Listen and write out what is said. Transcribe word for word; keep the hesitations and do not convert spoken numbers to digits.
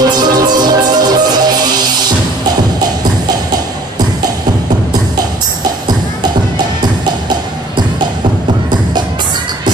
(no speech)